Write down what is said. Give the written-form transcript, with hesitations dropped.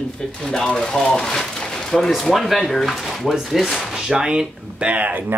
$15 haul from this one vendor was this giant bag. Now,